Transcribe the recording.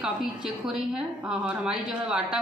काफ़ी चेक हो रही है और हमारी जो है वार्ता।